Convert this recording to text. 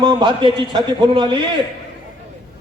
भारतीयाची छाती फुलून आली.